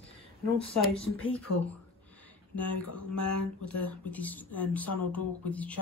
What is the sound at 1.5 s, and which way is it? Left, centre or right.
Speech, left.